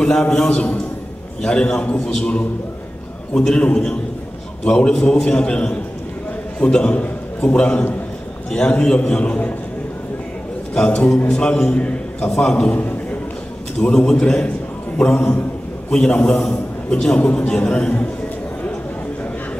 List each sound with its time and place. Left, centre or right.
0.0 s a man's voice: centre
11.2 s a man's voice: centre
12.7 s a sound: left
13.7 s a man's voice: centre